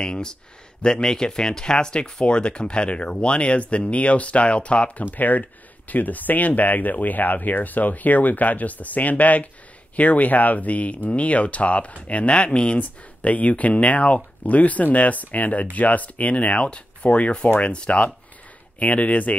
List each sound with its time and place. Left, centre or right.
0.0 s speech: left
5.1 s speech: left